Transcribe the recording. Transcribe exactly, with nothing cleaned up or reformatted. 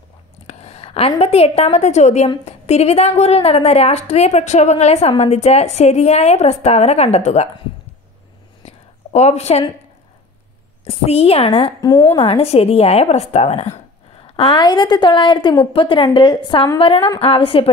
അൻപത്തി എട്ടാമത്തെ ചോദ്യം, തിരുവിതാംകൂറിൽ നടന്ന രാഷ്ട്രീയ പ്രക്ഷോഭങ്ങളെ സംബന്ധിച്ച ശരിയായ പ്രസ്താവന കണ്ടെത്തുക. ഓപ്ഷൻ സി ആണ്, മൂന്നാണ് ശരിയായ പ്രസ്താവന. ആയിരത്തി തൊള്ളായിരത്തി മുപ്പത്തിരണ്ടിൽ സംവരണം ആവശ്യപ്പെട്ട്.